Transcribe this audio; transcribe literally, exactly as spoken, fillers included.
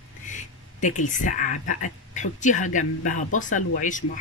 تاكل ساقعه بقى، تحطيها جنبها بصل وعيش.